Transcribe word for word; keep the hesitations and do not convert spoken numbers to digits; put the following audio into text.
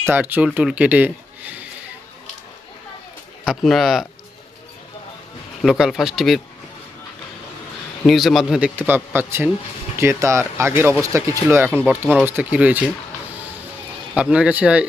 তার চুল টুল কেটে আপনারা লোকাল ফার্স্ট টিভির নিউজের মাধ্যমে দেখতে পা- পাচ্ছেন যে তার আগের অবস্থা কী ছিল, এখন বর্তমান অবস্থা কী রয়েছে। আপনার কাছে।